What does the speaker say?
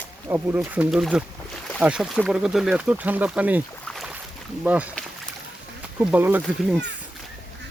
অপরূপ সৌন্দর্য। আর সবচেয়ে বড় কথা হলো এত ঠান্ডা পানি, বাহ, খুব ভালো লাগছে ফিলিংস।